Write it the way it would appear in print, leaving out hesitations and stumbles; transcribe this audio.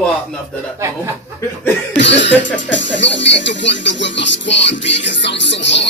What happened after that now? No need to wonder where my squad be, 'cause I'm so hard.